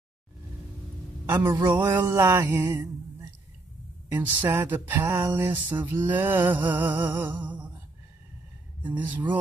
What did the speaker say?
I'm a royal lion inside the palace of love. And this royal